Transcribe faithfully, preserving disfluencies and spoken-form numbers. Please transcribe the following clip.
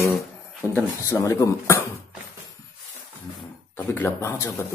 Punten, assalamualaikum. Tapi gelap banget sahabat.